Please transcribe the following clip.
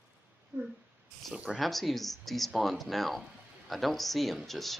So perhaps he's despawned now. I don't see him just